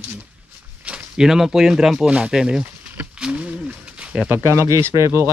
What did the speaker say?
Yun naman po yung drum po natin. Ayun. Kaya pagka mag-i-spray po